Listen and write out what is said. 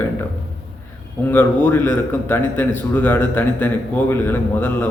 வேண்டும். உங்கள் ஊரில் இருக்கும் தனித்தனி சுடுகாடு, தனித்தனி கோவில்களை முதல்ல.